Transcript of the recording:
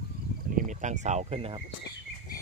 ตอนนี้มีตั้งเสาขึ้นนะครับ